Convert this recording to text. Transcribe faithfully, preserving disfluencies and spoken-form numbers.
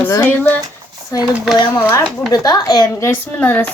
Sayılı sayılı boyama var. Burada da e, resmin arası.